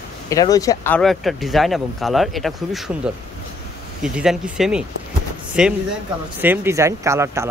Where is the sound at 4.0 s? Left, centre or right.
Centre.